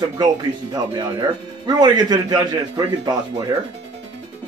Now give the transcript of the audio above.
Some gold pieces to help me out here. We want to get to the dungeon as quick as possible here.